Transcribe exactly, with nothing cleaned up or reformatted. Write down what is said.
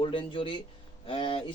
Golden জরি।